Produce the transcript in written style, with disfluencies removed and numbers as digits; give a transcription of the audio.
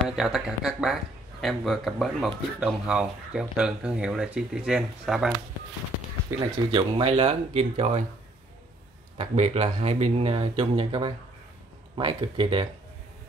Chào tất cả các bác, em vừa cập bến một chiếc đồng hồ treo tường thương hiệu là Citizen Sa Băng. Chiếc này sử dụng máy lớn kim trôi, đặc biệt là hai pin chung nha các bác. Máy cực kỳ đẹp.